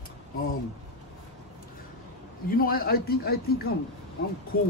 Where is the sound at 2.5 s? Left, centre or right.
Left.